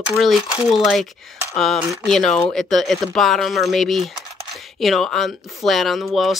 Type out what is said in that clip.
Really cool, like, you know, at the bottom, or maybe, you know, on flat on the wall.